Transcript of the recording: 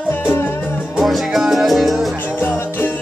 What you gonna do now?